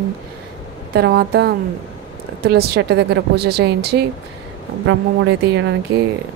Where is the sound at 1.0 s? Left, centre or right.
Right.